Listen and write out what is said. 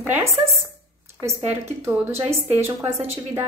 Impressas? Eu espero que todos já estejam com as atividades.